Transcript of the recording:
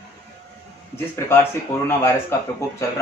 जिस प्रकार से कोरोना वायरस का प्रकोप चल रहा।